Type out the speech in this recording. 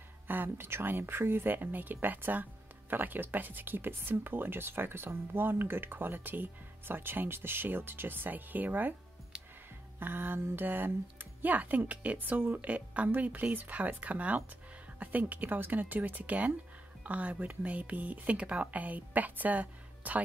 to try and improve it and make it better. I felt like it was better to keep it simple and just focus on one good quality. So I changed the shield to just say hero. And yeah, I think I'm really pleased with how it's come out. I think if I was going to do it again, I would maybe think about a better title.